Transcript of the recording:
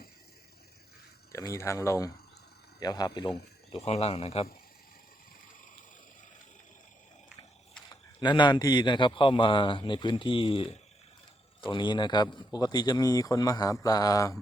จะมีทางลง เดี๋ยวพาไปลงดูข้างล่างนะครับ นานๆทีนะครับเข้ามาในพื้นที่ ตรงนี้นะครับ ปกติจะมีคนมาหาปลา